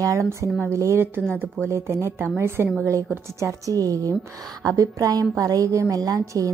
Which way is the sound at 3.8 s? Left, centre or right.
Right.